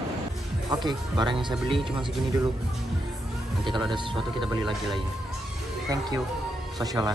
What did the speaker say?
Oke, barang yang saya beli cuma segini dulu. Nanti kalau ada sesuatu kita beli lagi lain. Thank you. Sociolla.